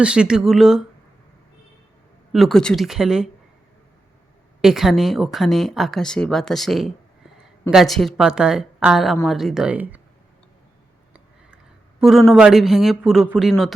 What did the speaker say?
স্মৃতিগুলো লুকোচুরি খেলে এখানে ওখানে, আকাশে বাতাসে, গাছের পাতায় আর আমার হৃদয়ে। পুরনো বাড়ি ভেঙে পুরোপুরি নতুন।